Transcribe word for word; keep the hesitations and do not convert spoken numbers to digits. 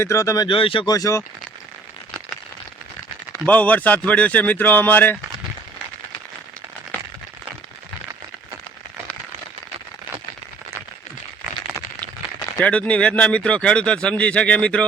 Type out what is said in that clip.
મિત્રો, તમે જોઈ શકો છો, બહુ વરસાદ પડ્યો છે મિત્રો અમારે. ખેડૂતની વેદના મિત્રો ખેડૂત જ સમજી શકે મિત્રો.